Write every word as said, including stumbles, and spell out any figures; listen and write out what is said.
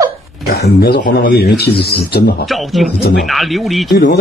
你别说黄大妈这人气质是真的好，赵静不会拿琉璃。玉龙。